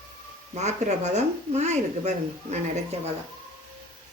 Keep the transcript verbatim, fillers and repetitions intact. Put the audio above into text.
வாக்குற பதம் மா இருக்குது பாருங்க, நான் அரைச்ச பதம்.